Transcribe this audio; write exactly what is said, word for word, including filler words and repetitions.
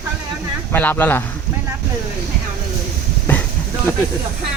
เขาแล้วนะ ไม่รับแล้วเหรอ ไม่รับเลย ไม่เอาเลย โดนไปเกือบห้า